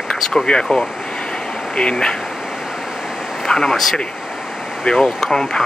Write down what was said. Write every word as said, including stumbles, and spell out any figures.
Casco Viejo in Panama City, the old compound.